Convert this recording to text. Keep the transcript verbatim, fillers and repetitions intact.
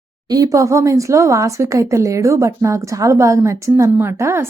ఈ పర్ఫార్మెన్స్లో వాస్విక్ అయితే లేడు, బట్ నాకు చాలా బాగా నచ్చిందనమాట.